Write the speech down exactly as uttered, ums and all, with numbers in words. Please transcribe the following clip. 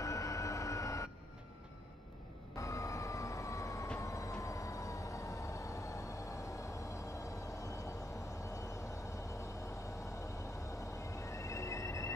(no speech)